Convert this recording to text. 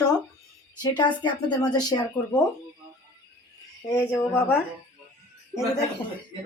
সেটা আজকে আপনাদের মাঝে শেয়ার করব। এই যে ও বাবা, এই যে দেখেন।